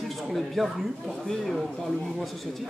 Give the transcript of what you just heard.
Seront les bienvenus, portés par le mouvement associatif.